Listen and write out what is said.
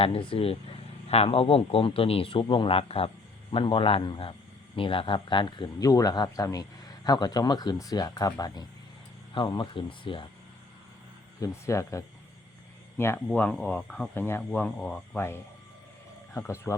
นซื่อๆห้ามเอาวงกลมตัวนี้ซุบลงหลักครับ มันบ่ลั่นครับ นี่แหละครับ การขึ้นอยู่ล่ะครับซ้ำนี้เฮาก็ต้องมาขึ้นเสือกครับบัดนี้ เฮามาขึ้นเสือก ขึ้นเสือกก็ แยะบ่วงออกเฮาก็แยะบ่วงออกไว้ เฮาก็สวม